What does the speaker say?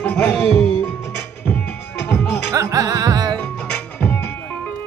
Hey.